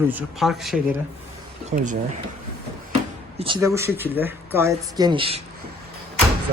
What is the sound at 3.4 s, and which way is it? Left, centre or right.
Speech, centre.